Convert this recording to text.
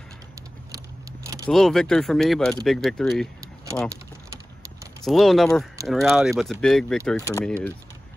It's a little victory for me, but it's a big victory. Well, it's a little number in reality, but it's a big victory for me is